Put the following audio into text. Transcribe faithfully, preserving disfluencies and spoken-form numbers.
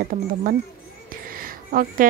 Teman-teman. Oke.